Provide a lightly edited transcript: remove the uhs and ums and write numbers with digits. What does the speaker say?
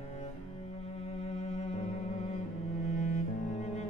(no speech)